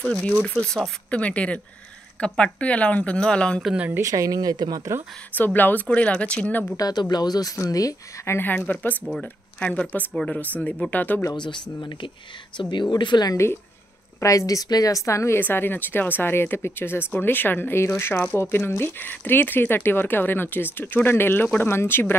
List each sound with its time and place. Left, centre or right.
0.0 s speech: centre
1.1 s speech: centre
4.0 s speech: right
5.3 s speech: left
6.8 s speech: left
8.3 s speech: left
10.1 s speech: centre
12.5 s speech: left
14.2 s a woman's voice: left
15.3 s speech: left